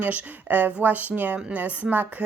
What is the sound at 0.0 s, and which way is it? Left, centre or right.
Speech, right.